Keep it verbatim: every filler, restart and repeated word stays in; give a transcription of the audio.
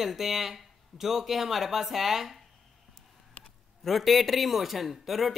चलते हैं जो कि हमारे पास है रोटेटरी मोशन। तो।